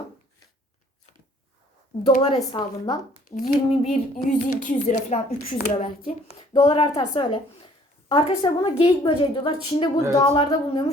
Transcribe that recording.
Dolar hesabından 21, 100, 200 lira falan, 300 lira belki. Dolar artarsa öyle. Arkadaşlar, buna geyik böceği diyorlar. Çin'de bu dağlarda bulunuyormuş.